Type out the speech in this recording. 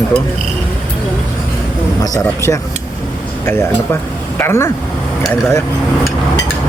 Ko. Masarap siya. Kaya ano pa? Tara na! Kain tayo.